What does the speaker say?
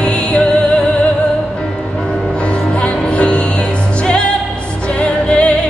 And he is jealous, jealous.